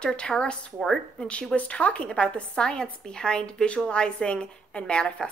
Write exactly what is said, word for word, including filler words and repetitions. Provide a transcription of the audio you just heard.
Tara Swart, and she was talking about the science behind visualizing and manifesting.